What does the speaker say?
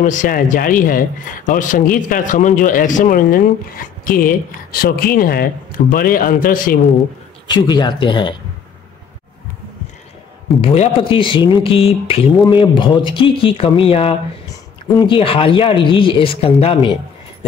समस्याएं जारी है और संगीतकार थमन जो एक्शन मनोरंजन के शौकीन हैं, बड़े अंतर से वो चूक जाते हैं। बोयापति श्रीनू की फिल्मों में भौतिकी की कमी या उनकी हालिया रिलीज स्कंदा में।